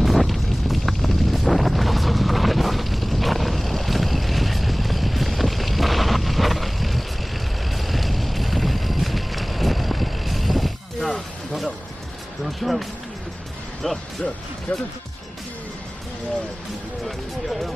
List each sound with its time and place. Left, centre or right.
0.0 s wind noise: centre
7.7 s vehicle: centre
12.4 s music: centre
13.8 s music: centre
14.7 s speech: left
17.5 s music: centre